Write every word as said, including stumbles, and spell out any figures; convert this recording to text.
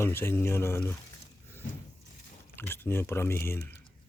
Sa inyo na ano gusto niyo paramihin.